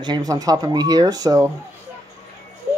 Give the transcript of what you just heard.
James on top of me here, so.